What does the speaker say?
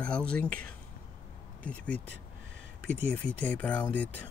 Housing, a little bit PTFE tape around it.